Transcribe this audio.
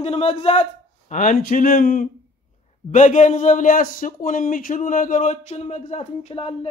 ግን መግዛት አንችልም። በገንዘብ ሊያስቁን የሚችሉ ነገሮችን መግዛት እንችላለን።